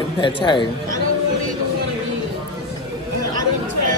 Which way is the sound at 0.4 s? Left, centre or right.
Centre.